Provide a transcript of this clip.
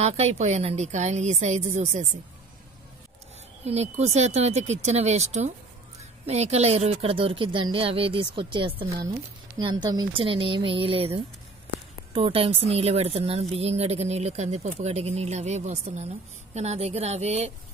Shock అయిపోయానండి ఈ కాయలు ఈ సైజు చూసేసి. నేను ఎక్కువ శాతం అయితే కిచెన్ వేస్ట్, మేకల ఎరువు ఇక్కడ దొరికిద్దండి, అవే తీసుకొచ్చేస్తున్నాను. ఇంక అంత మించి నేను ఏమి వేయలేదు. 2 టైమ్స్ నీళ్ళు పెడుతున్నాను, బియ్యం గడిగి నీళ్లు, కందిపప్పు గడిగి నీళ్ళు అవే పోస్తున్నాను. ఇంకా నా దగ్గర అవే.